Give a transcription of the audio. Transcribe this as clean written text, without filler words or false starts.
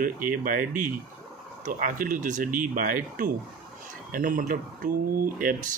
A by D. તો આ કેટલું થશે? D by two. એનો મતલબ ટુ એપ્સ.